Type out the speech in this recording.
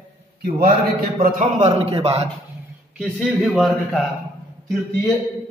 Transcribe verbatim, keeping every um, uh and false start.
कि वर्ग के प्रथम वर्ण के बाद किसी भी वर्ग का तृतीय।